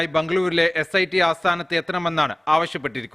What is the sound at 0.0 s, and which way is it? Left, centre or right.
A man's voice, centre.